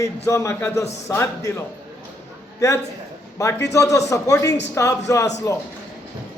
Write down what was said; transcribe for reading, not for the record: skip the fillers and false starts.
जो म्हाका जो साथ दिलो, त्याच बाकीचो जो सपोर्टींग स्टाफ जो आसलो.